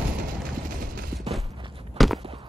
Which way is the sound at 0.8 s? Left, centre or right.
Right.